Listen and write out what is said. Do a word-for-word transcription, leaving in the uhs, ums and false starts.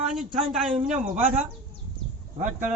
જ થાય ને તારે એમને ઊભા થા વાત કરો.